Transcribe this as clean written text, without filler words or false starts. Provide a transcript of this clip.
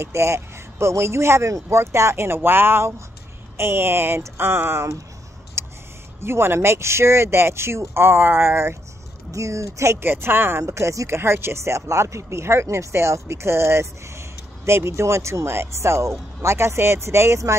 That. But when you haven't worked out in a while and you want to make sure that you take your time, because you can hurt yourself. A lot of people be hurting themselves because they be doing too much. So like I said, today is my